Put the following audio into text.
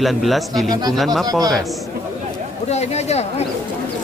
Di lingkungan Mapolres. Udah ini aja.